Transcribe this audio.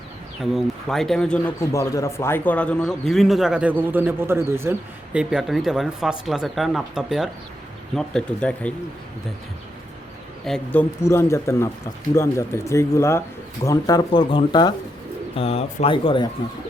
এবং ফ্লাই টাইমের জন্য খুব ভালো। যারা ফ্লাই করার জন্য বিভিন্ন জায়গা থেকে কবুতর নিয়ে প্রতারিত হয়েছেন, এই পেয়ারটা নিতে পারেন। ফার্স্ট ক্লাস একটা নাপ্তা পেয়ার। নটটা একটু দেখাই, দেখেন একদম পুরান জাতের নাপ্তা, পুরান জাতের, যেইগুলা ঘন্টার পর ঘন্টা ফ্লাই করে আপনার।